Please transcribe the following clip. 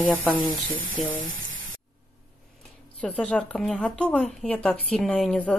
Я поменьше сделаю. Все, зажарка у меня готова. Я так сильно ее не